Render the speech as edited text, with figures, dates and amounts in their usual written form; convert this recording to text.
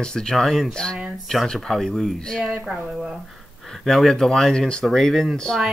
Against the Giants. Giants. Giants will probably lose. Yeah, they probably will. Now we have the Lions against the Ravens.